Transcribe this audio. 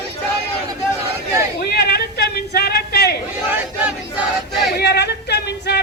உயர் அழுத்த மின்சாரத்தை, உயர் அழுத்த மின்சார.